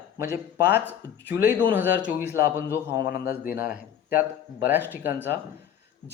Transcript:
म्हणजे 5 जुलै 2024ला आपण जो हवामान अंदाज देणार आहे, त्यात बऱ्याच ठिकाणचा.